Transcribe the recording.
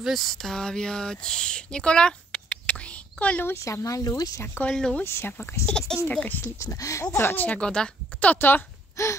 Wystawiać. Nikola? Kolusia, malusia, kolusia, pokaż, jesteś taka śliczna. Zobacz, Jagoda. Kto to?